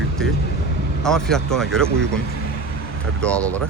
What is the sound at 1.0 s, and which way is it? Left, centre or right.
Speech, centre.